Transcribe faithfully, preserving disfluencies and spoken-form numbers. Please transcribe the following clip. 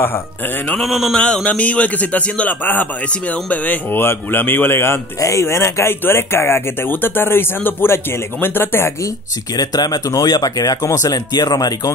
Paja? Eh, no, no, no, no, nada. Un amigo el que se está haciendo la paja para ver si me da un bebé. Joda, culo amigo elegante. Ey, ven acá y tú eres caga, que te gusta estar revisando pura chele. ¿Cómo entraste aquí? Si quieres, tráeme a tu novia para que vea cómo se la entierro, maricón.